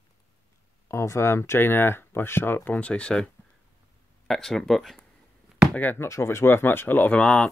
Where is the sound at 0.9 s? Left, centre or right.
Left; by 5.0 s centre.